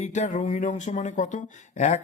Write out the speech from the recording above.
এইটার রঙিন অংশ মানে কত? এক।